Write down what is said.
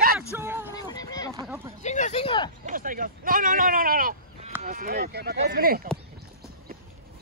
No.